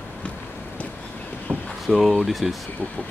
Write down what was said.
So this is